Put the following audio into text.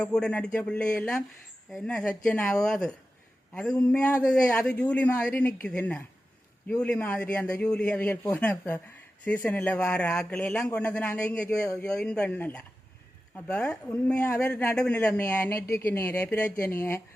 கூட நடித்த பிள்ளையெல்லாம் என்ன சச்சனாவோ அது அது உண்மையாக அது அது ஜூலி மாதிரி நிற்குது. என்ன ஜூலி மாதிரி அந்த ஜூலி அவியல் போன சீசனில் வார ஆட்களை எல்லாம் கொண்டு வந்து நாங்கள் இங்கே ஜாயின் பண்ணல. அப்போ உண்மையாக அவர் நடுவு நிலைமையை நெற்றிக்கு நேர பிரச்சனையை.